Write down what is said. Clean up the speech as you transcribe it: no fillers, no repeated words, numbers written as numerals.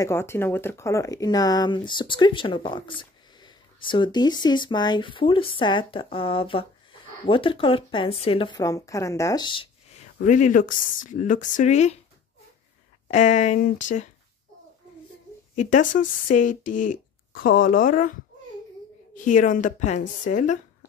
I got in a watercolor in a subscription box. So this is my full set of watercolor pencil from Caran d'Ache. Really looks luxury, and it doesn't say the color here on the pencil.